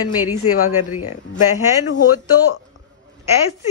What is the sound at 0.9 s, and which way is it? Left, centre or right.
Speech, left.